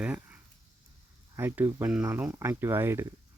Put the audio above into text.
Active பண்ணாலும் active ஆகிடுது.